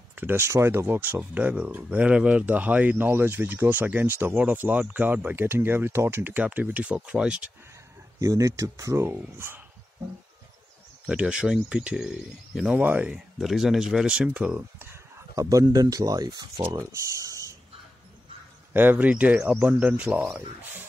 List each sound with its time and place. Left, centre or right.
0.1 s speech: right
0.9 s speech: right
8.2 s speech: right
11.1 s speech: centre
12.7 s speech: right
13.1 s speech: centre
15.3 s speech: right
16.7 s speech: right
18.7 s speech: right